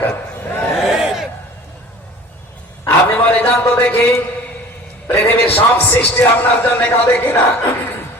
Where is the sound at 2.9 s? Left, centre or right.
Left.